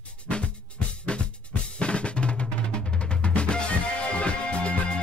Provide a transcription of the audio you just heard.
(no speech)